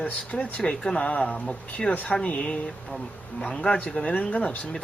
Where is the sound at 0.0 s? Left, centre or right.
Left.